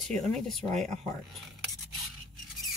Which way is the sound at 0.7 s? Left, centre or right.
Right.